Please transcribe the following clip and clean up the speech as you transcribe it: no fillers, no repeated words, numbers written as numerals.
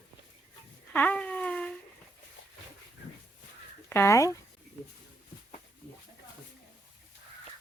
हा काय?